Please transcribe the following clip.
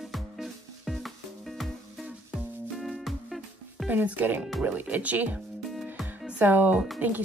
And it's getting really itchy. So thank you.